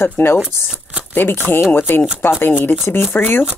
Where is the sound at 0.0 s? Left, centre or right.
Left.